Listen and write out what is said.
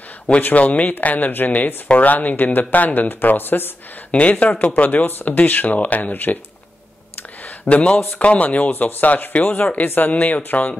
which will meet energy needs for running independent process, neither to produce additional energy. The most common use of such fusor is a neutron